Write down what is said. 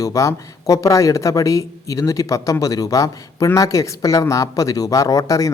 രൂപ, കൊപ്ര എടുത്തപടി 219 രൂപ, പിണ്ണാക്ക് എക്സ്പെല്ലർ 40 രൂപ, റോട്ടറി.